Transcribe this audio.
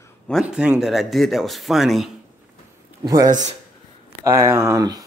One thing that I did that was funny was I